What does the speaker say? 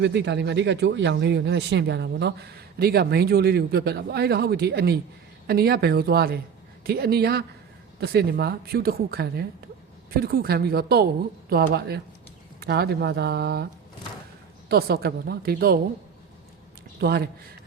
သိတာလေးမှာအဓိကကြိုးအရောင်လေးတွေကိုနည်းနည်းရှင်းပြတာပေါ့နော်အဓိက main ကြိုးလေးတွေကိုပြပြတာပေါ့။အဲ့တော့ဟုတ်ပြီဒီအနီအနီကဘယ်ကိုသွားလဲ။ဒီအနီကတစ်စစ်နေမှာဖြူတစ်ခုခံတယ်ဖြူတစ်ခုခံပြီးတော့တော့ကိုသွားပါတယ်ဒါကဒီမှာဒါတော့ socket ပေါ့နော်ဒီတော့ကိုသွားတယ်။